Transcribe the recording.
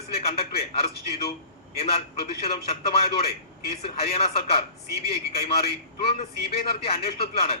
കണ്ടക്ടറെ arrest ചെയ്തു. എന്നാൽ പ്രതിഷേധം ശക്തമായതോടെ കേസ് ഹരിയാന സർക്കാർ CBIക്ക് കൈമാറി. തുടർന്ന് CBI നടത്തിയ അന്വേഷണത്തിലാണ്.